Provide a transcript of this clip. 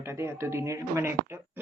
এতদিনের মানে একটা।